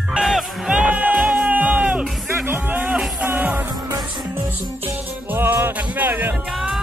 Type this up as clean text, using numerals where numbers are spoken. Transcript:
와, 장난 아니야.